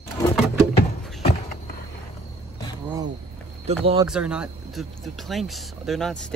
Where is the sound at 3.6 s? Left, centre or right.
Centre.